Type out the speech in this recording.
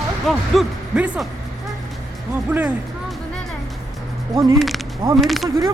Ah dur Melisa. Aa bu ne? Ne oldu, ne? Aa niye? Aa Melisa görüyor.